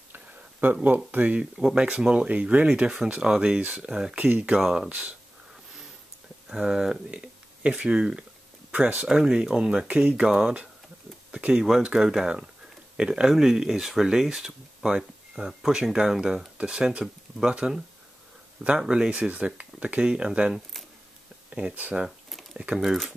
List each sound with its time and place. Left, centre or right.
0.8 s speech: right
1.8 s speech: centre
4.6 s speech: centre
4.8 s speech: right
6.5 s speech: centre
7.1 s speech: right
8.7 s speech: right
9.0 s speech: centre
19.0 s speech: right
21.5 s a sound: centre
22.8 s speech: centre